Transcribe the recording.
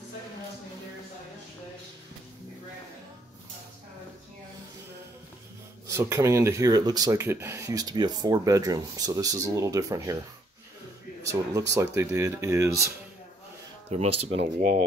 So coming into here, it looks like it used to be a 4-bedroom. So this is a little different here. So what it looks like they did is there must have been a wall.